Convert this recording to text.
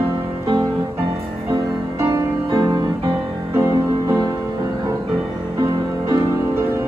(no speech)